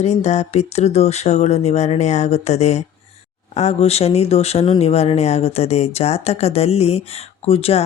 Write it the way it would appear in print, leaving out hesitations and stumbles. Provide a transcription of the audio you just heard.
ಇದರಿಂದ ಪಿತೃದೋಷಗಳು ನಿವಾರಣೆಯಾಗುತ್ತದೆ ಹಾಗೂ ಶನಿ ದೋಷನೂ ನಿವಾರಣೆಯಾಗುತ್ತದೆ. ಜಾತಕದಲ್ಲಿ ಕುಜ.